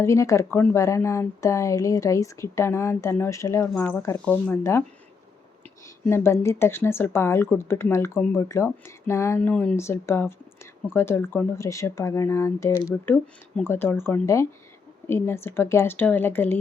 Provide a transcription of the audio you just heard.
ಮಾಧವಿನ ಕರ್ಕೊಂಡು ಬರೋಣ ಅಂತ ಹೇಳಿ ರೈಸ್ ಕಿಟ್ಟೋಣ ಅಂತ ಅನ್ನೋ ಅಷ್ಟರಲ್ಲೇ ಅವ್ರ ಮಾವ ಕರ್ಕೊಂಬಂದ. ಇನ್ನು ಬಂದಿದ್ದ ತಕ್ಷಣ ಸ್ವಲ್ಪ ಹಾಲು ಕುಡಿದ್ಬಿಟ್ಟು ಮಲ್ಕೊಂಬಿಟ್ಲು. ನಾನು ಒಂದು ಸ್ವಲ್ಪ ಮುಖ ತೊಳ್ಕೊಂಡು ಫ್ರೆಶ್ ಅಪ್ ಆಗೋಣ ಅಂತ ಹೇಳ್ಬಿಟ್ಟು ಮುಖ ತೊಳ್ಕೊಂಡೆ. ಇನ್ನು ಸ್ವಲ್ಪ ಗ್ಯಾಸ್ ಸ್ಟವ್ ಎಲ್ಲ ಗಲೀಜು.